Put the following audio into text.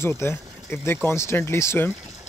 होते हैं if they constantly swim.